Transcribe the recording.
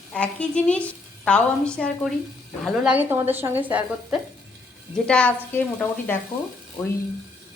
একই জিনিস তাও আমি শেয়ার করি, ভালো লাগে তোমাদের সঙ্গে শেয়ার করতে। যেটা আজকে মোটামুটি দেখো ওই।